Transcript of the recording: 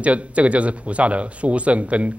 这个就是菩萨的殊胜跟。